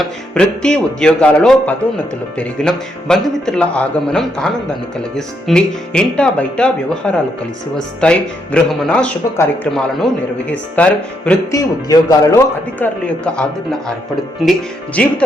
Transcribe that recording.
వృత్తి ఉద్యోగాలలో పదోన్నతులు పెరిగిన బంధుమిత్రుల ఆగమనం ఆనందాన్ని కలిగిస్తుంది. ఇంటా బయట వ్యవహారాలు కలిసి వస్తాయి. గృహమున శుభ కార్యక్రమాలను నిర్వహిస్తారు. వృత్తి ఉద్యోగాలలో అధికారుల యొక్క ఆదరణ ఏర్పడుతుంది. జీవిత